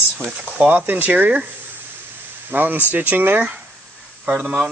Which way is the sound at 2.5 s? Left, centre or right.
Right.